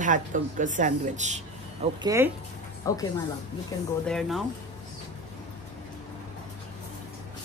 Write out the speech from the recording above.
Hot dog sandwich. Okay? Okay, my love. You can go there now.